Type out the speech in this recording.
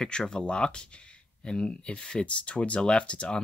Picture of a lock, and if it's towards the left, it's